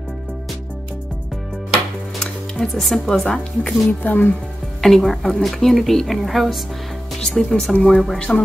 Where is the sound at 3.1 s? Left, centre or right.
Centre.